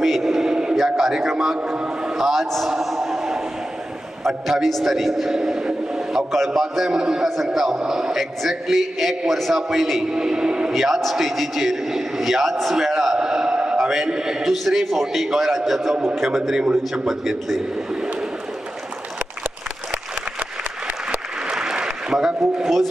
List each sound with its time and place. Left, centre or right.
0.0 s a sound: centre
0.8 s a man's voice: centre
1.6 s a man's voice: centre
2.1 s a man's voice: centre
2.7 s a sound: centre
4.2 s a man's voice: centre
5.4 s a sound: centre
6.1 s a man's voice: centre
10.1 s speech: centre
10.7 s a man's voice: centre
14.4 s a man's voice: centre
20.3 s applause: right
21.5 s applause: centre